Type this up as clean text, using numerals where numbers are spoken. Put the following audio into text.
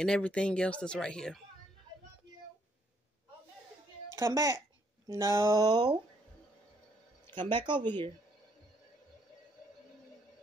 And everything else that's right here. Come back. No. Come back over here.